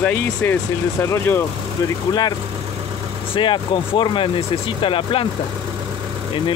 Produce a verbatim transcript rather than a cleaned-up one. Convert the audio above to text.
Raíces, el desarrollo radicular sea conforme necesita la planta. En el